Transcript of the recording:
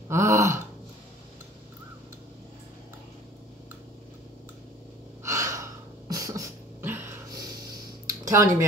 Ah. I'm telling you,